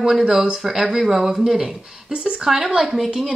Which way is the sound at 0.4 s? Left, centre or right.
Centre.